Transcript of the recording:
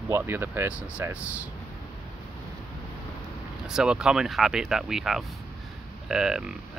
what the other person says. So a common habit that we have,